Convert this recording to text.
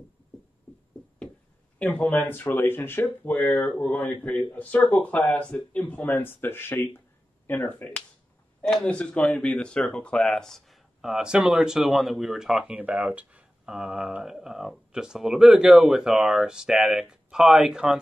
implements relationship, where we're going to create a circle class that implements the shape interface. And this is going to be the circle class, similar to the one that we were talking about just a little bit ago with our static pi.